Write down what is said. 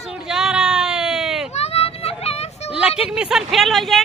Suit जा रहा है। लकी मिशन fail हो जाए।